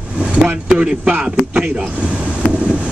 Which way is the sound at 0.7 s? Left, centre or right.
Centre.